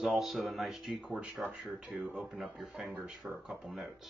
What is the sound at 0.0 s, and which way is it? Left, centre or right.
Speech, centre.